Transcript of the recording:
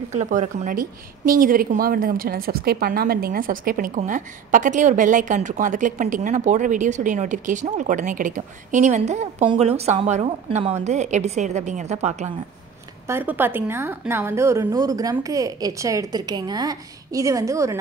இதுக்குள்ளே போகிறதுக்கு முன்னாடி நீங்கள் இது வரைக்கும் உமா விருந்தகம் சேனல் சப்ஸ்கிரைப் பண்ணாமல் இருந்தீங்கன்னா சப்ஸ்கிரைப் பண்ணிக்கோங்க. பக்கத்துலேயே ஒரு பெல் ஐக்கான் இருக்கும், அதை கிளிக் பண்ணிட்டீங்கன்னா நான் போடுற வீடியோஸுடைய நோட்டிஃபிகேஷன் உங்களுக்கு உடனே கிடைக்கும். இனி வந்து பொங்கலும் சாம்பாரும் நம்ம வந்து எப்படி செய்கிறது அப்படிங்கிறத பார்க்கலாங்க. பருப்பு பார்த்திங்கன்னா நான் வந்து ஒரு 100 கிராமுக்கு எச்சா எடுத்திருக்கேங்க. இது வந்து ஒரு